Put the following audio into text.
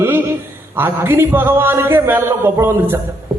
அக்னி பகவானுக்கே மேல கொப்பளம் வந்துருச்சான்.